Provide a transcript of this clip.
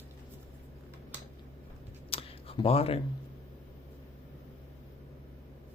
Хмари.